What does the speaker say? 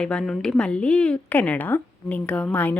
Taiwan నుండి మళ్ళీ Canada. ఇంకా మా ఆయన.